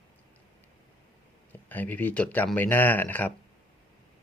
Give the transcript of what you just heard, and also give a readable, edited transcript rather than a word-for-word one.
ให้พี่ๆจดจำใบหน้านะครับ